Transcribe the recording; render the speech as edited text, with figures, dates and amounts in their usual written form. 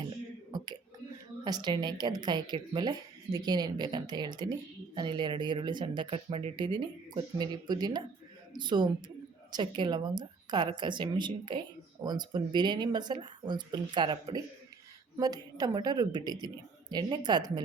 Okay, ಅಷ್ಟು ಎಣ್ಣೆ ಹಾಕಿ ಅದು ಕಾಯಕ್ಕೆ ಇಟ್ಮೇಲೆ ಅದಕ್ಕೆ ಏನೇನು ಬೇಕಂತ ಹೇಳ್ತೀನಿ. ನಾನಿಲ್ಲಿ 2 ಈರುಳ್ಳಿ ಸಣ್ಣದಾಗಿ ಕಟ್ ಮಾಡಿ ಇಟ್ಟಿದ್ದೀನಿ, ಕೊತ್ತಂಬರಿ, ಪುದೀನ, ಸೋಂಪು, ಚಕ್ಕೆ ಲವಂಗ, ಖಾರಕ್ಕೆ ಹಸಿಮೆಣ್ಸಿನ್ಕಾಯಿ, 1 ಸ್ಪೂನ್ ಬಿರಿಯಾನಿ ಮಸಾಲ, 1 ಸ್ಪೂನ್ ಖಾರ ಪುಡಿ ಮತ್ತು ಟೊಮೊಟೊ ರುಬ್ಬಿಟ್ಟಿದ್ದೀನಿ. ಎಣ್ಣೆ ಕಾದ್ಮೇಲೆ.